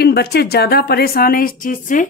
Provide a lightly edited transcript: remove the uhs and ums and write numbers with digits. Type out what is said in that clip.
बच्चे ज़्यादा परेशान हैं इस चीज़ से।